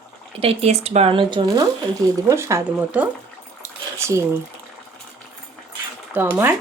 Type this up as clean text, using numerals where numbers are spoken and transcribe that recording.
এটাই টেস্ট বাড়ানোর জন্য দিয়ে দেবো স্বাদ মতো চিনি। তো আমার।